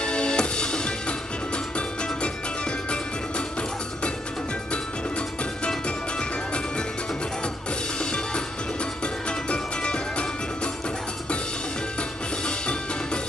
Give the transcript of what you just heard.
(no speech)